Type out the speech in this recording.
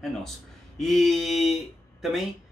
É nosso. E também.